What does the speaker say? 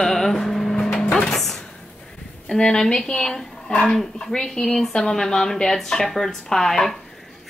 Whoops. And then I'm reheating some of my mom and dad's shepherd's pie.